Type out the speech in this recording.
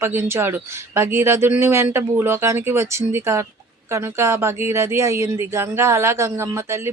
అప్పగించాడు. భగీరథుని వెంట భూలోకానికి వచ్చింది కనుక భగీరథి అయింది గంగ. అలా గంగమ్మ తల్లి.